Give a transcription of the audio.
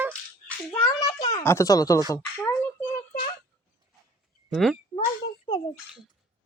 যাও না কেন? আচ্ছা চলো চলো চলো। হুম। বল দেখতে দেখতে।